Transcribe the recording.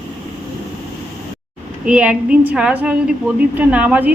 এই একদিন ছাড়া ছাড়া যদি প্রদীপটা না বাজি।